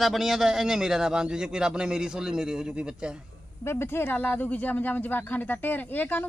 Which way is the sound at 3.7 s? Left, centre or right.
Left.